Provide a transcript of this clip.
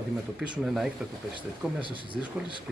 Αντιμετωπίσουν ένα έκτακτο περιστατικό μέσα στις δύσκολες.